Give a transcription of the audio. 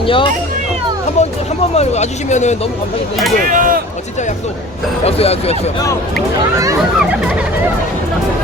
한 번만 와주시면은 너무 감사하겠습니다. 진짜 약속. 약속, 약속, 약속.